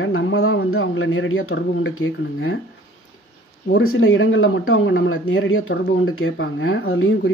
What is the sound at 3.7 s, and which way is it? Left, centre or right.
Speech, left.